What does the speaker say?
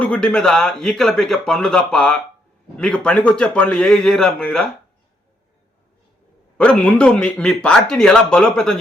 గుడ్డి మీద ఈకల పీకే పనులు తప్ప మీకు పనికొచ్చే పనులు ఏ చేయరా మీరా? ముందు మీ పార్టీని ఎలా బలోపేతం.